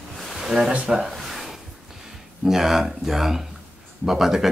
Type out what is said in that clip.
Leres, Pak. Nya, Jang. Bapak teh kan.